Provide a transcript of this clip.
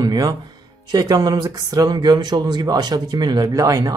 Şu ekranlarımızı kıstıralım. Görmüş olduğunuz gibi aşağıdaki menüler bile aynı.